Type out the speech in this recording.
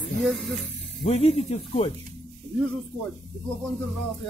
Вы видите скотч? Вижу скотч. И плафон держался.